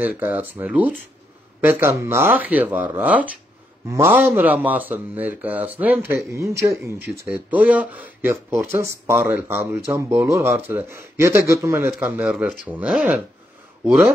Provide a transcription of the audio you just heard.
Ներկայացնելուց պետք է նախ եւ առաջ մանրամասն ներկայացնեն, թե ինչը ինչից հետո է, եւ փորձեն սպառել հանրության բոլոր հարցերը։ Եթե գտնում են այդքան ներվեր չունեն, ուրեմն։